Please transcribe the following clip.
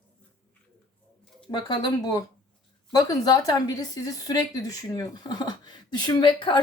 Bakalım bu. Bakın zaten biri sizi sürekli düşünüyor. Düşünmek.